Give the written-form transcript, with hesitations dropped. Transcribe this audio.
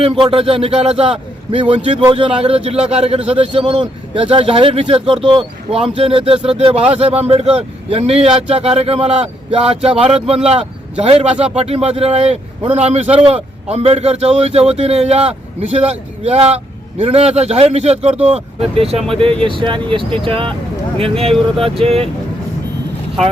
Supreme कोर्टाच्या निकालाचा मी वंचित बहुजन आघाडीचा जिल्हा कार्यकारी सदस्य म्हणून याचा जाहीर निषेध करतो व आमचे नेते श्रद्धेय बाळासाहेब आंबेडकर यांनी आजच्या कार्यक्रमाला, या आजच्या भारत बंदला जाहीर असा पाठिंबा दिलेला आहे. म्हणून आम्ही सर्व आंबेडकर चळवळीच्या वतीने या निर्णयाचा जाहीर निषेध करतो. भारत देशामध्ये SC आणि STच्या निर्णयाविरोधात जे